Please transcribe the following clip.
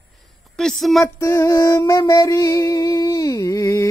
किस्मत में मेरी।